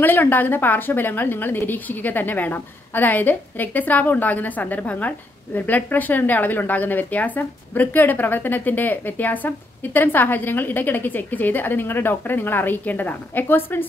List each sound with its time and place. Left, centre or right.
0.0 s a woman's voice: left